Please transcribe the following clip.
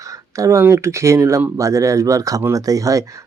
তারপর আমি একটু খেয়ে নিলাম, বাজারে আসবো আর খাবো না তাই হয়।